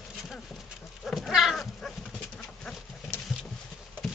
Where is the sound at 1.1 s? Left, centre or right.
Centre.